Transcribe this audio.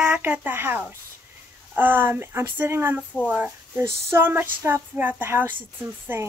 Back at the house. I'm sitting on the floor. There's so much stuff throughout the house, it's insane.